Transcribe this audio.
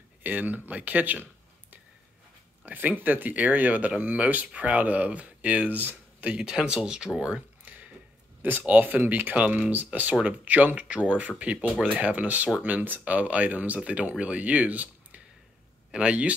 in my kitchen. I think that the area that I'm most proud of is the utensils drawer. This often becomes a sort of junk drawer for people where they have an assortment of items that they don't really use. And I used